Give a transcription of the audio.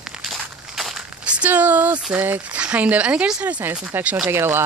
Still sick, kind of. I think I just had a sinus infection, which I get a lot.